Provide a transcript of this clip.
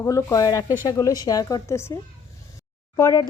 করে রাখি সেগুলো শেয়ার করতেছি। পরের।